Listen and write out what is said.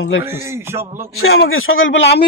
সে আমাকে সকালবেলা আমি।